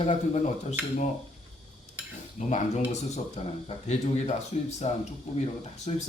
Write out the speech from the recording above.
같은 건 어쩔 수 뭐 너무 안 좋은 거 쓸 수 없잖아요. 그러니까 대조기 다 수입산, 쭈꾸미 이런 거 다 수입산.